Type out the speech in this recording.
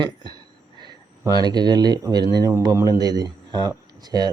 മാണിക്കക്കല്ല് വരുന്നതിന് മുമ്പ് നമ്മൾ എന്ത് ചെയ്ത് ആ.